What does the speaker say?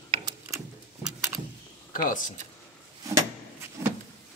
Kalsın.